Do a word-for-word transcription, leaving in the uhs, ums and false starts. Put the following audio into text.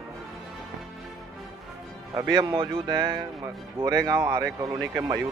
अभी हम मौजूद हैं गोरेगांव आरे कॉलोनी के मयूर।